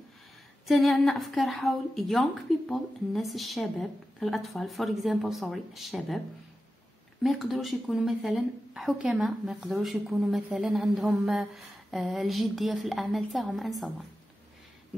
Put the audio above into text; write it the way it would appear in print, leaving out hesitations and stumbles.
تاني عندنا أفكار حول young people، الناس الشباب، الأطفال for example، sorry، الشباب ما يقدروش يكونوا مثلا حكماء، ما يقدروش يكونوا مثلا عندهم الجدية في الأعمال تاعهم and so on.